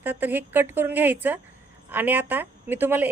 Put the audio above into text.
तर हे कट करून घ्यायचं. आणि आता मी तुम्हाला